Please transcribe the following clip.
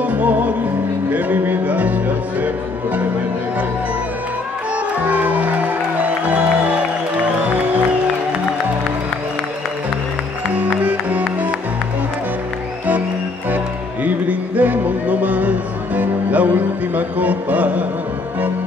Amor, que mi vida ya se fue. Y brindemos nomás la última copa.